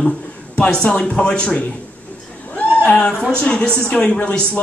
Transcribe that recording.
By selling poetry. And unfortunately, this is going really slow.